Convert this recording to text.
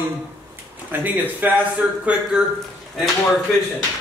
I think it's faster, quicker, and more efficient.